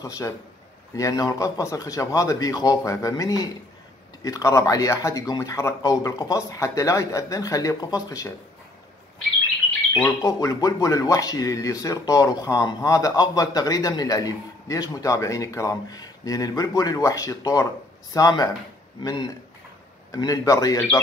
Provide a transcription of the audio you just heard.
خشب؟ لأنه القفص الخشب هذا بيه خوفه، فمن يتقرب عليه أحد يقوم يتحرك قوي بالقفص، حتى لا يتأذى نخليه بقفص خشب. والبلبل الوحشي اللي يصير طور وخام هذا أفضل تغريدة من الاليف. ليش متابعين الكرام؟ لأن البلبل الوحشي الطور سامع من البرية.